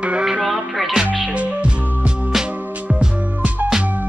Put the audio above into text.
Draw Production.